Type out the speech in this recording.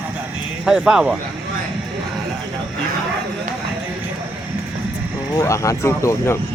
ไทยฟ้าบ่ โอ้อาหารสิงโตพี่น้อง